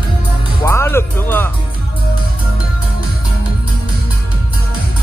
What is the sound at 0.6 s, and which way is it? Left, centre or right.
Speech, centre.